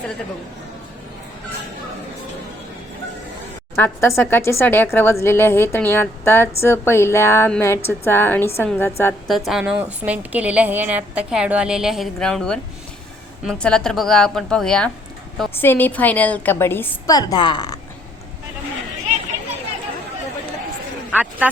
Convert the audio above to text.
चला तर बघू. आत्ता सकाळचे 11:30 वाजलेले आहेत आणि आत्ताच पहिल्या मॅचचा आणि संघाचा आत्ताच अनाऊन्समेंट केलेलं आहे आणि आत्ता खेळाडू आलेले आहेत ग्राउंडवर. मग चला तर बघा, आपण पाहूया सेमीफायनल कबड्डी स्पर्धा. आत्ता.